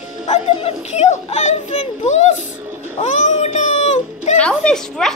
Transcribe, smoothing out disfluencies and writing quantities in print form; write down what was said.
I'm gonna kill elephant boss. Oh no! How are they?